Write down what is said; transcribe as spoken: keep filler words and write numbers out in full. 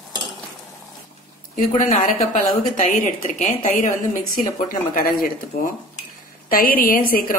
இது கூட நான் அரை கப் அளவுக்கு தயிர் எடுத்திருக்கேன். தயிரை வந்து மிக்சியில போட்டு நம்ம கடைஞ்சி எடுத்துப்போம். தயிர் ஏன் சேர்க்கிறோம்?